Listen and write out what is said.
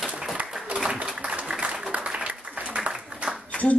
Що ж